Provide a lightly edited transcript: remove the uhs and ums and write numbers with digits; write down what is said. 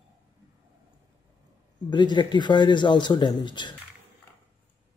Bridge rectifier is also damaged.